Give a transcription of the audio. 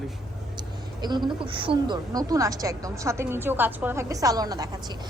এগুলো কিন্তু খুব সুন্দর, নতুন আসছে একদম, সাথে নিচেও কাজ করা থাকবে। সালোয়ারটা দেখাচ্ছি।